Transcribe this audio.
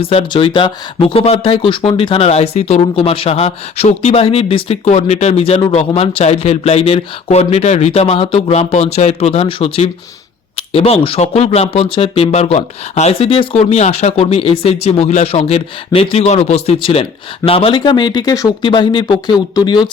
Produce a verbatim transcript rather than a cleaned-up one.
Officer Joyita Mukhopadhyay, Kushmandi থানার আইসি তরুণ কুমার সাহা, শক্তি বাহিনীর district coordinator Mizanur Rahman, child হেল্পলাইনের coordinator Rita Mahato, গ্রাম পঞ্চায়েত প্রধান সচিব এবং সকল গ্রাম পঞ্চায়েত মেম্বারগণ, আইসিডিএস কর্মী, আশা কর্মী, এসএইচজি মহিলা সংঘের নেত্রীগণ উপস্থিত ছিলেন। নাবালিকা মেয়েটিকে শক্তি বাহিনীর পক্ষে উত্তরীয়।